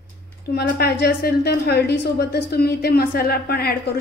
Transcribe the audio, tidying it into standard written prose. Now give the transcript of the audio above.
तुम्हाला पाहिजे असेल तर हळदीसोबतच तुम्ही इथे मसाला पण ॲड करू.